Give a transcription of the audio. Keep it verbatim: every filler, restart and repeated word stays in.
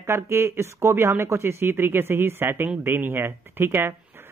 करके इसको भी हमने कुछ इसी तरीके से ही सेटिंग देनी है, ठीक है।